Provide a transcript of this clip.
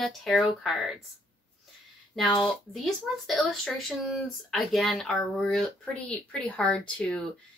Tarot cards. Now, these ones, the illustrations, again, are pretty hard to